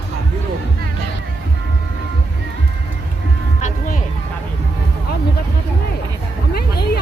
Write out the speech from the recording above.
พาพิรมและ พาถ้วย เอาหนูกระทะถ้วยเอาไหมเอ้ย